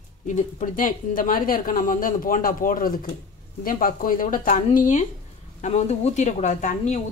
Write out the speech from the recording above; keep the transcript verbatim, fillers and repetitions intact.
இது இப்படி தான், இந்த மாதிரி தான் இருக்கும் நம்ம வந்து அந்த போண்டா போடுறதுக்கு. இதே பக்குவம். இதை விட தண்ணியை நம்ம வந்து ஊற்றிடக்கூடாது. தண்ணியை.